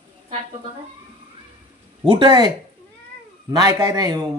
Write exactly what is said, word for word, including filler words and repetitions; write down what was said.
काटतो का काय? उठ आहे. नाही, काय नाही.